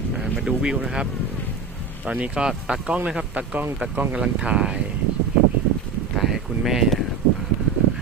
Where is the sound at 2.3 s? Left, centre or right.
Centre.